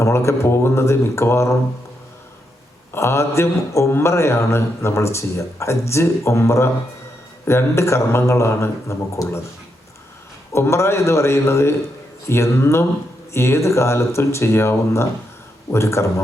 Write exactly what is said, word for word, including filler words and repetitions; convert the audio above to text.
നമ്മളൊക്കെ പോകുന്നത് മിക്കവാറും ആദ്യം ഉംറയാണ് നമ്മൾ ചെയ്യുക. ഹജ്ജ്, ഉംറ രണ്ട് കർമ്മങ്ങളാണ് നമുക്കുള്ളത്. ഉംറ എന്ന് പറയുന്നത് എന്നും ഏത് കാലത്തും ചെയ്യാവുന്ന ഒരു കർമ്മം.